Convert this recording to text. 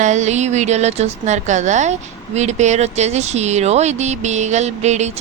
ఈ వీడియోలో చూస్తున్నారు కదా, వీడి పేరు వచ్చేసి షీరో. ఇది బీగల్ బ్రీడ్కి.